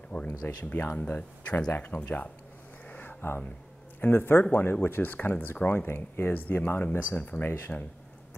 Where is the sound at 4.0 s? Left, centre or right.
Left.